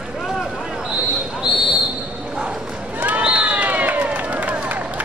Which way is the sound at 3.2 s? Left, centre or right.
Right.